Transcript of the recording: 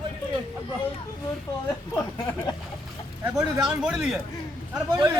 Body ଦାନ body লিয়ে। আরে বডি।